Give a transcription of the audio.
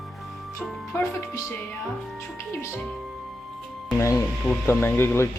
Çok perfect bir şey ya. Çok iyi bir şey. Burada Mengegilek.